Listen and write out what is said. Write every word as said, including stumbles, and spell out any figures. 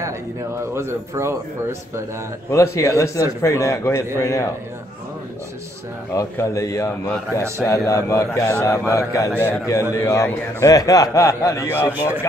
You know, I wasn't a pro at first, but uh, Well, let's hear it. Let's, let's pray now. Go ahead and pray now. yeah, Yeah, yeah. Well, it's just. Uh,